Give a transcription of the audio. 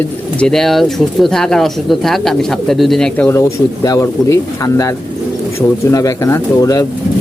যেটা সুস্থ থাক আর অসুস্থ থাক, আমি সপ্তাহে 2 দিন একটা করে ওষুধ ব্যবহার করি ঠান্ডার সবুজ চুনা পায়খানা। তো ওরা।